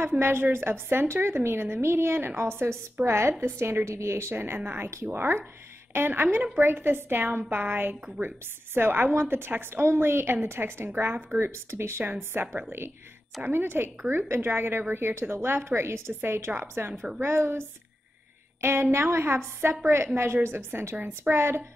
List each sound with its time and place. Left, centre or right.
0.2 s a woman's voice: right
4.4 s a woman's voice: right
11.3 s a woman's voice: right
12.0 s a woman's voice: right